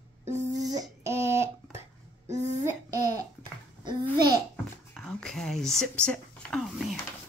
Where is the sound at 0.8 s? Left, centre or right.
Centre.